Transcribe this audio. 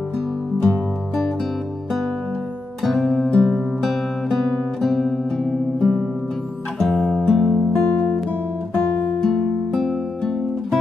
(no speech)